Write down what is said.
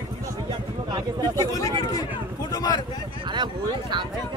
खिडकी खोली, खिडकी, फोटो मार. अरे होईल.